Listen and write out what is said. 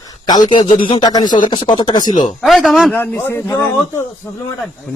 কালকে যে দুজন টাকা নিছে ওদের কাছে কত টাকা ছিল?